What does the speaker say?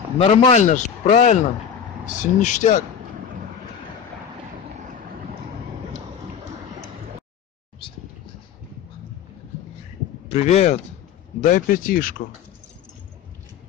Нормально ж, правильно? Все ништяк. Привет, дай пятишку.